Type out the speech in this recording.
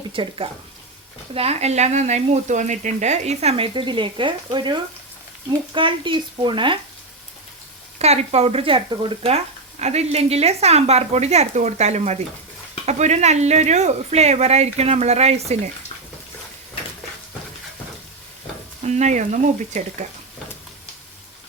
മൂപ്പിച്ചെടുക്കുക. ഇതാ എല്ലാം നന്നായി മൂത്ത് വന്നിട്ടുണ്ട്. ഈ സമയത്ത് ഇതിലേക്ക് ഒരു 3/4 teaspoon curry powder ചേർത്ത് കൊടുക്കുക. അതില്ലെങ്കിൽ സാമ്പാർ പൊടി ചേർത്ത് കൊടുത്താലും മതി. അപ്പോൾ ഒരു നല്ലൊരു ഫ്ലേവറായിരിക്കും നമ്മൾ റൈസിന്. നന്നായി ഒന്ന് മൂപ്പിച്ചെടുക്കുക.